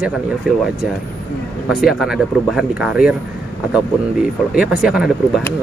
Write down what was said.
Akan ilfil wajar. Pasti akan ada perubahan di karir ataupun di follow. Ya pasti akan ada perubahan.